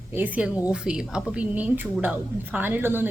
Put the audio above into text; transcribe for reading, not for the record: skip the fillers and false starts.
AC അങ്ങ് of ചെയ്യും. അപ്പോൾ പിന്നെയും ചൂടാവും. ഫാനിലൊന്നും.